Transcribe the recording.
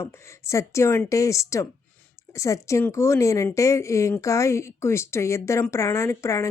సత్యం అంటే ఇష్టం. సత్యంకు నేనంటే ఇంకా ఎక్కువ ఇష్టం. ఇద్దరం ప్రాణానికి ప్రాణం.